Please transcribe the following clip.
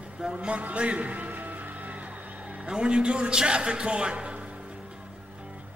About a month later. And when you go to traffic court,